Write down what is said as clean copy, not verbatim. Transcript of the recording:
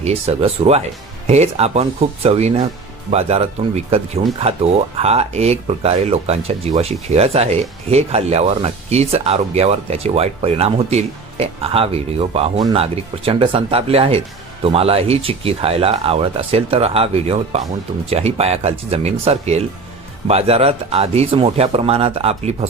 हे सगळं सुरू आहे. हेच आपण खूप चवीनं बाजारातून विकत घेऊन खातो. हा एक प्रकारे लोकांच्या जीवाशी खेळच आहे. हे खाल्ल्यावर नक्कीच आरोग्यावर त्याचे वाईट परिणाम होतील. हा व्हिडिओ पाहून नागरिक प्रचंड संतापले आहेत. तुम्हालाही चिक्की खायला आवडत असेल तर हा व्हिडिओ पाहून तुमच्याही पायाखालची जमीन सरकेल. बाजारात आधीच मोठ्या प्रमाणात आपली.